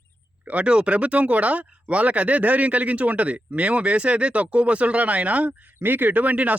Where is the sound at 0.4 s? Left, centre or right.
Right.